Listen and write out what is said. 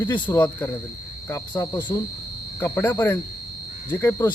ती सुरुवात करण्यात आली. कापसापासून कपड्यापर्यंत जे काही.